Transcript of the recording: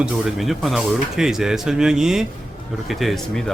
기본적으로 메뉴판하고 이렇게 이제 설명이 이렇게 되어 있습니다.